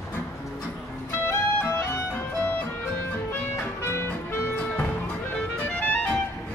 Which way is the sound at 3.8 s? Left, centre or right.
Left.